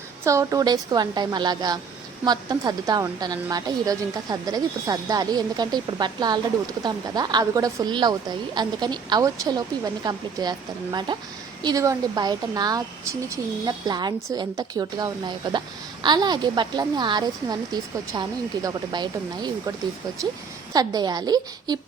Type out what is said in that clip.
So 2 డేస్కి one time అలాగా మొత్తం సర్దుతూ ఉంటాను అనమాట. ఈరోజు ఇంకా సర్దలేదు, ఇప్పుడు సర్దాలి. ఎందుకంటే ఇప్పుడు బట్టలు ఆల్రెడీ ఉతుకుతాం కదా, అవి కూడా ఫుల్ అవుతాయి. అందుకని అవి వచ్చేలోపు ఇవన్నీ కంప్లీట్ చేస్తానమాట. ఇదిగోండి బయట నా చిన్న చిన్న ప్లాంట్స్ ఎంత క్యూట్గా ఉన్నాయో కదా. అలాగే బట్టలన్నీ ఆరేసినవన్నీ తీసుకొచ్చాను. ఇంక ఇది ఒకటి బయట ఉన్నాయి, ఇవి కూడా తీసుకొచ్చి సర్దేయాలి.